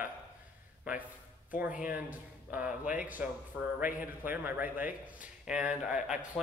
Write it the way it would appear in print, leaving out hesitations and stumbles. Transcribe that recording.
my forehand leg. So for a right-handed player, my right leg, and I